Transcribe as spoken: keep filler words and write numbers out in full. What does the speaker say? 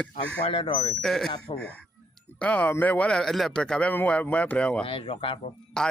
An pɔlɛ dɔ be ka pɔmɔ. Ah, mais wala le pe ka be mo mo pre wa. Eh, zoka ko.